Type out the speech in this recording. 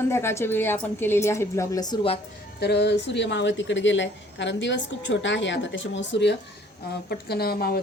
संध्याकाळच्या वेळी आपण केलेली आहे ब्लॉगला सुरुवात. तर सूर्य मावळतीकडे गेलाय, कारण दिवस खूप छोटा आहे आता, त्याच्यामुळे सूर्य पटकन मावळ.